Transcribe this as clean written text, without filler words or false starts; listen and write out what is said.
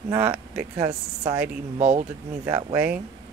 Not because society molded me that way.